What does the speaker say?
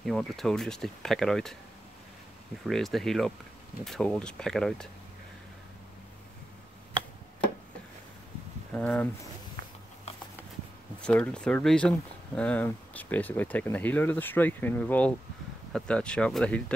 You want the toe just to pick it out. You've raised the heel up, the toe will just pick it out. Third reason, just basically taking the heel out of the strike. I mean, we've all hit that shot with the heel.